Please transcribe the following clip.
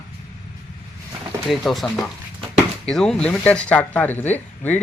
3000 தான். இதுவும் limited stock தான் இருக்குது. வீடியோ.